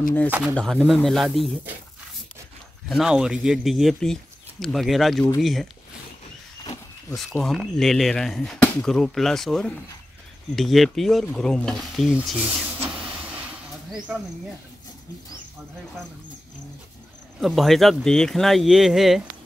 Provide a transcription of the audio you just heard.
हमने इसमें धान में मिला दी है ना। और ये डीएपी वगैरह जो भी है उसको हम ले ले रहे हैं, ग्रो प्लस और डीएपी और ग्रोमोर, तीन चीज़। आधा एकड़ नहीं है, आधा एकड़ नहीं है। अब भाई साहब देखना ये है।